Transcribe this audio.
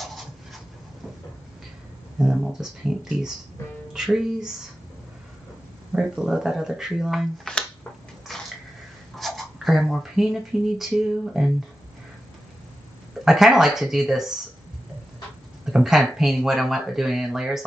And then we'll just paint these trees right below that other tree line. Grab more paint if you need to. And I kind of like to do this, like I'm kind of painting wet on wet, but doing it in layers.